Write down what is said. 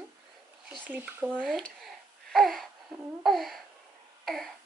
Did you sleep good?